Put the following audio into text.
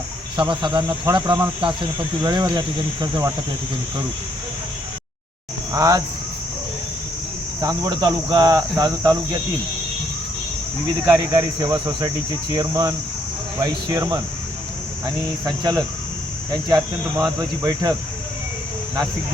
सभासदांना थोड्या प्रमाणात का असेल, पण ती वेळेवर या ठिकाणी कर्ज वाटप या ठिकाणी करू. आज चांदवड तालुक्यातील विविध कार्यकारी सेवा सोसायटीचे chairman, vice chairman आणि संचालक यांची अत्यंत महत्त्वाची बैठक नाशिक.